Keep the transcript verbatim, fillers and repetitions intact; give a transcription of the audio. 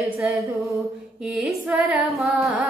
సదు ఈశ్వరమా.